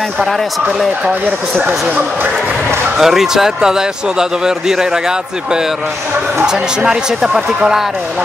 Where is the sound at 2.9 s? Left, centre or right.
Centre.